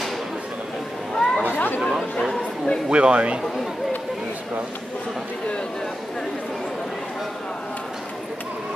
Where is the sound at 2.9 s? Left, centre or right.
Right.